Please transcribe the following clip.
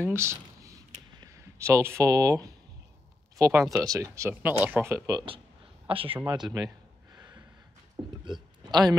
Sold for £4.30, so not a lot of profit, but that just reminded me. I